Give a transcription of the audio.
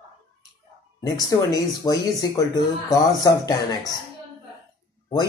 Next one is y is equal to cos of tan x. Y.